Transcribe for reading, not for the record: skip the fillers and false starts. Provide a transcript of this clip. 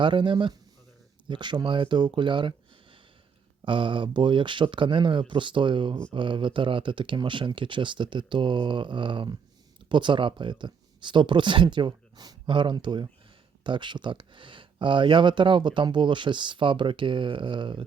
Ними, якщо маєте окуляри. Бо якщо тканиною простою витирати такі машинки, чистити, то поцарапаєте. 100% гарантую. Так що так. Я витирав, бо там було щось з фабрики.